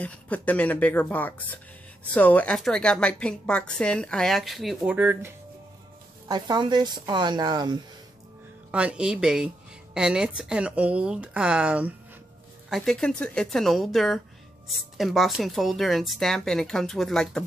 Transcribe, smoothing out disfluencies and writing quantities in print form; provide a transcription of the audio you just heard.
Put them in a bigger box. So after I got my pink box in, I actually ordered, I found this on eBay, and it's an old, I think it's an older embossing folder and stamp, and it comes with like the